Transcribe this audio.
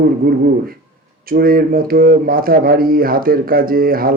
গুড়গুড়। চোরের মতো মাথা ভারী হাতের কাজে।